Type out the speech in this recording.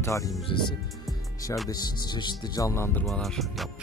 Tarihi Müzesi. İçeride çeşitli canlandırmalar yapmış.